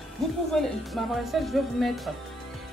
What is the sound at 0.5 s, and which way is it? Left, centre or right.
Speech, centre.